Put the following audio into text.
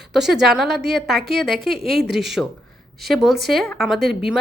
তো সে জানালা দিয়ে তাকিয়ে দেখে এই দৃশ্য। সে বলছে আমাদের বিমান।